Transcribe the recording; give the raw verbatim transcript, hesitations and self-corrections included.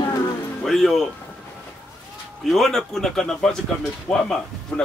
Kwa hiyo ukiona kuna kanafasi kamekwama, kuna.